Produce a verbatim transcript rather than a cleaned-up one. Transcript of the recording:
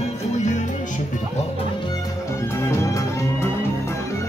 For you.